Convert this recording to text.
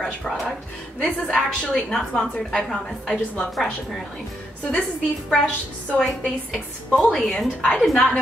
Fresh product. This is actually not sponsored, I promise. I just love Fresh apparently. So this is the Fresh Soy Face Exfoliant. I did not know